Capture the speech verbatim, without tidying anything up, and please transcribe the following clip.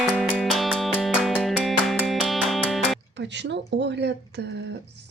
Почну огляд з